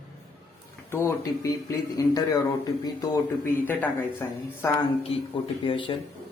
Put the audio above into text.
तो OTP, "Please enter your OTP." तो OTP इथे टाकायचा आहे. 6 अंकी OTP असेल.